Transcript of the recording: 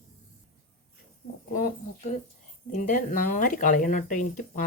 അപ്പോൾ നമുക്ക് ഇതിന്റെ നാര് കളയണം കേട്ടോ. എനിക്ക്.